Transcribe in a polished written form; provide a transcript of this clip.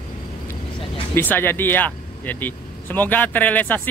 Bisa jadi ya. Jadi semoga terrealisasi.